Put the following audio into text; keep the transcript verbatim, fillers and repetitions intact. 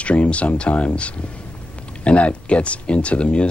Extreme sometimes, and that gets into the music.